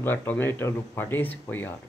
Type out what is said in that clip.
టొమాటోలు పడేసిపోయారు.